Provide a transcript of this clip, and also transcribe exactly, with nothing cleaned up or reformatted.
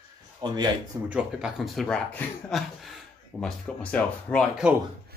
on the eighth, and we'll drop it back onto the rack. Almost forgot myself. Right, cool.